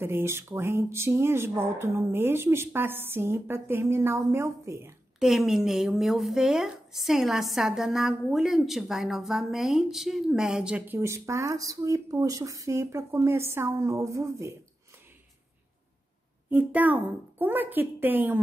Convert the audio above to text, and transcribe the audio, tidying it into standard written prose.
Três correntinhas, volto no mesmo espacinho para terminar o meu V. Terminei o meu V, sem laçada na agulha, a gente vai novamente, mede aqui o espaço e puxa o fio para começar um novo V. Então, como aqui tem